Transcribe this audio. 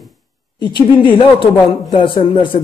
2000 değil ha otobanda sen Mercedes.